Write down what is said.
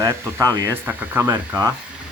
To tam jest taka kamerka.